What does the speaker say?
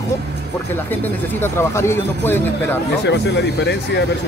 porque la gente necesita trabajar y ellos no pueden esperar, ¿no? Esa va a ser la diferencia versus